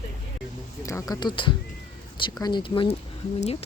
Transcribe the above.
Так, а тут чеканять монетки.